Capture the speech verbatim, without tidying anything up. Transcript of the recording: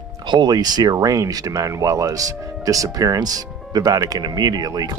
Holy See arranged Emanuela's disappearance. The Vatican immediately